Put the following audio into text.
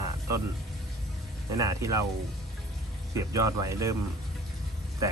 ต้น น้อยหน่าที่เรา เสียบยอดไว้เริ่ม